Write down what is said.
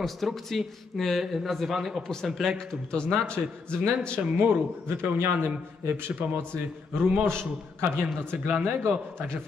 Konstrukcji nazywanej opusem plectum, to znaczy z wnętrzem muru wypełnianym przy pomocy rumoszu kamienno-ceglanego, także